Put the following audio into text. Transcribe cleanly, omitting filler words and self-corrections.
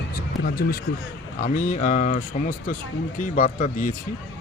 মাধ্যমিক স্কুল। আমি সমস্ত স্কুলকেই বার্তা দিয়েছি।